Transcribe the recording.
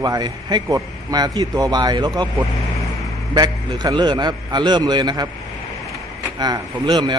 Y ให้กดมาที่ตัว Y แล้วก็กด Black หรือ Color นะครับเริ่มเลยนะครับ ผมเริ่มแล้ว